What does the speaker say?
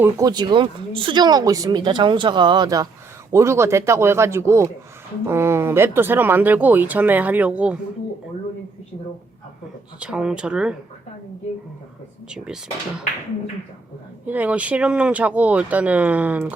있고 지금 수정하고 있습니다. 자동차가 자 오류가 됐다고 해가지고 맵도 새로 만들고 이참에 하려고 자동차를 준비했습니다. 일단 이거 실험용 차고 일단은.